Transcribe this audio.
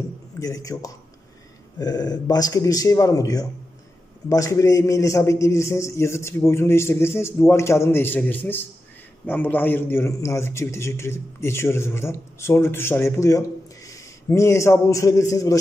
Gerek yok. Başka bir şey var mı diyor. Başka bir e-mail hesabı ekleyebilirsiniz. Yazı tipi boyutunu değiştirebilirsiniz. Duvar kağıdını değiştirebilirsiniz. Ben burada hayır diyorum. Nazikçe bir teşekkür edip geçiyoruz buradan. Son rötuşlar yapılıyor. Mi hesabı oluşturabilirsiniz. Bu da